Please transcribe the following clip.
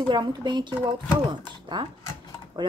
Segurar muito bem aqui o alto-falante, tá? Olha.